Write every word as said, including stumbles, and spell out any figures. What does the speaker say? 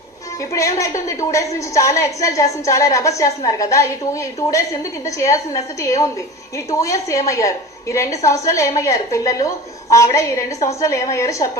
ఇప్పుడు ఏం రైట్ ఉంది? టూ డేస్ నుంచి చాలా ఎక్సైజ్ చేస్తుంది, చాలా రభస చేస్తున్నారు కదా. ఈ two two days ఎందుకు ఇంత చేయాల్సిన నెసెసిటీ ఏముంది? ఈ టూ ఇయర్స్ ఏమయ్యారు? ఈ రెండు సంవత్సరాలు ఏమయ్యారు పిల్లలు, ఆవిడ? ఈ రెండు సంవత్సరాలు ఏమయ్యారు చెప్పండి.